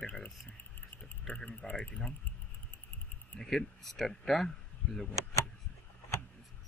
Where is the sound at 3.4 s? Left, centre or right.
Centre.